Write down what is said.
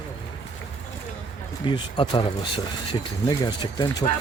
Bir at arabası şeklinde gerçekten çok.